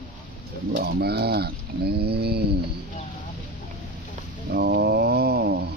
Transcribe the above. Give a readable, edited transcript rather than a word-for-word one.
เสริมหล่อมาก นี่ อ๋อ